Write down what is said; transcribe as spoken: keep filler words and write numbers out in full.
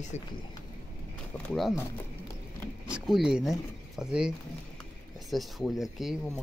Isso aqui. Procurar não. Escolher, né? Fazer essas folhas aqui. Vou mostrar.